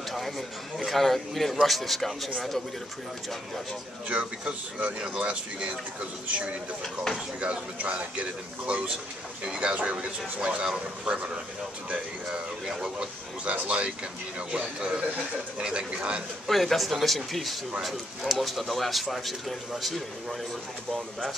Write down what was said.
Time, and we didn't rush their scouts. And I thought we did a pretty good job of that. Joe, because the last few games, because of the shooting difficulties, you guys have been trying to get it in close. You guys were able to get some points out on the perimeter today. What was that like, and what anything behind it? I mean, that's the missing piece to almost the last 5-6 games of our season. We weren't able to put the ball in the basket.